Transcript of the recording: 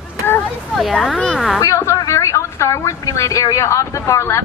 Yeah. We also have our very own Star Wars Miniland area off to the far left.